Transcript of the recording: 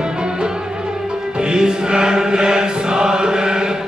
Bizlerde saadet.